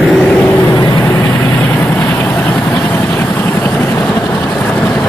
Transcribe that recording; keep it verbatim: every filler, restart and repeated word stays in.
(no speech)